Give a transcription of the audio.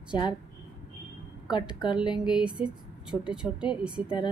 4 cut कर लेंगे इसे छोटे छोटे इसी तरह।